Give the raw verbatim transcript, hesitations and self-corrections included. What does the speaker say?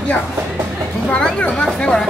いや、豚バラぐらいうまいですね、これ。